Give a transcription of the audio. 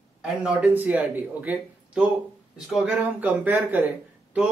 and not in CRT. Okay, तो इसको अगर हम कंपेयर करें तो।